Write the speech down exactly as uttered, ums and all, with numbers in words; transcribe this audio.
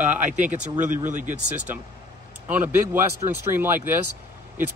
Uh, I think it's a really, really good system. On a big western stream like this, it's